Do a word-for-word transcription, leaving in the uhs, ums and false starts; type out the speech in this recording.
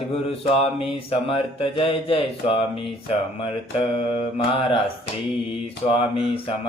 Guru Swami Samarth, Jai Jai Swami Samarth Maharaj, Shri Swami Samarth.